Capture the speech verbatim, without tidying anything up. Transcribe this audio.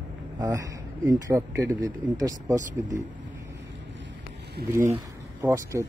uh, interrupted with, interspersed with the green prostrate.